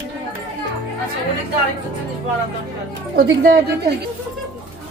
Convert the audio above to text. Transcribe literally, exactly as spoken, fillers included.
আচ্ছা, ওদিক দিয়ে আরেকটা জিনিস বাড়া দরকার। ওদিক দিয়ে।